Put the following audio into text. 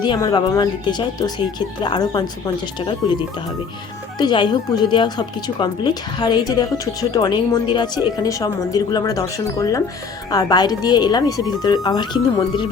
আমার বাবা মা দিতে চায় তো সেই ক্ষেত্রে আরও 550 টাকায় পুজো দিতে হবে। তো যাই হোক, পুজো দেওয়া সব কিছু কমপ্লিট। আর এই যে দেখো ছোটো ছোটো অনেক মন্দির আছে এখানে, সব মন্দিরগুলো আমরা দর্শন করলাম। আর বাইরে দিয়ে এলাম, এসে ভিতরে আবার কিন্তু মন্দিরের।